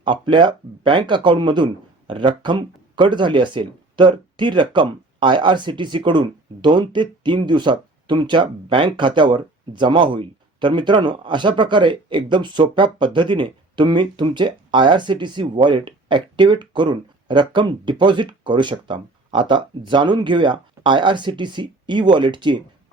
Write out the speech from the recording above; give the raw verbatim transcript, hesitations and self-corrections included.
आपल्या बँक अकाउंटमधून रक्कम कट झाली असेल, तर ती रक्कम I R C T सीकडून दोन ते तीन दिवसात तुमच्या बँक खात्यावर जमा होईल. तर मित्रांनो, अशा प्रकारे एकदम सोप्या पद्धतीने तुम्ही तुमचे I R C T C wallet activate करून रक्कम डिपॉझिट करू शकता. आता जाणून घेऊया I R C T C E वॉलेटची.